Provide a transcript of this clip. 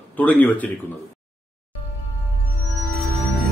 തുടങ്ങിവച്ചിരിക്കുന്നത്.